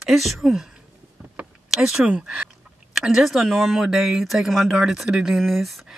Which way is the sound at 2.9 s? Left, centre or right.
Centre.